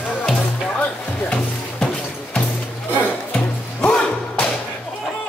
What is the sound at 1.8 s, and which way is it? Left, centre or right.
Music, centre.